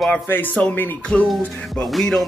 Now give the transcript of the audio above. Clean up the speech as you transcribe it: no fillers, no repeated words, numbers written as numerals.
Our face, so many clues, but we don't.